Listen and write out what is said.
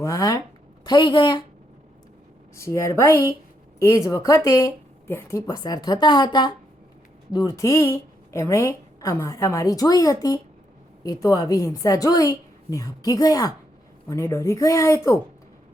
વાણ થઈ ગયા. શિયાળભાઈ એ જ વખતે ત્યાંથી પસાર થતા હતા. દૂરથી એમણે આ મારામારી જોઈ હતી. એ તો આવી હિંસા જોઈ ને હબકી ગયા અને ડરી ગયા એ તો.